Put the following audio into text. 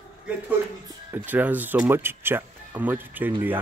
Ghetto youth. Akyire ha nso wɔatwitwa nnua.